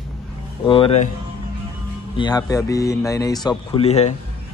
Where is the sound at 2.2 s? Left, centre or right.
Centre.